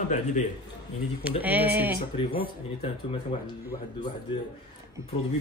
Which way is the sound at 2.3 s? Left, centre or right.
Left.